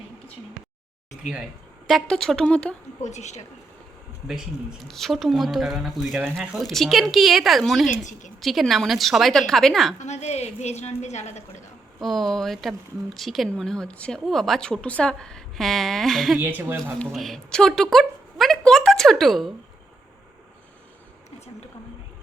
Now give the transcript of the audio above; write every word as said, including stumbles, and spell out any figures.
কিছু নেই। বিক্রি হয়। দেখ তো ছোট মতো। পঁচিশ টাকা। বেশি নিয়েছে। ছোট মতো। পনেরো টাকা না কুড়ি টাকা, হ্যাঁ সত্যি। চিকেন কি এটা মনে chicken, chicken. Chicken না মনে হচ্ছে, সবাই তো আর খাবে না। আমাদের veg non veg আলাদা করে দাও। ও, এটা চিকেন মনে হচ্ছে। ও বাবা, ছোটুসা, হ্যাঁ। দিয়েছে বলে ভাগ্য ভালো। ছোট কোট মানে কত ছোট। আচ্ছা, আমি একটু কমাই।